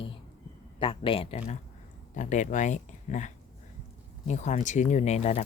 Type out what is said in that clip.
ตากแดดอะเนาะตากแดดไว้นะ นี่ความชื้นอยู่ในระดับ